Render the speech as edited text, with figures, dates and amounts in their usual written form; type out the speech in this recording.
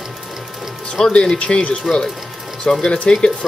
It's hardly any changes really. So I'm going to take it